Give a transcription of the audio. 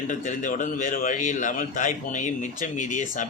என்று தெரிந்தவுடன் வேறு வழியில்லாமல் தாய் பூனையும் மிச்சம் மீதியை.